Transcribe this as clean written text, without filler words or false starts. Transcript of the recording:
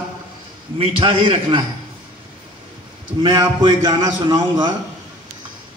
मीठा ही रखना है। तो मैं आपको एक गाना सुनाऊंगा।